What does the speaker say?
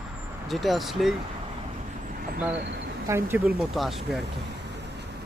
যেটা আসলেই আপনার টাইম টেবিল মতো আসবে আর কি।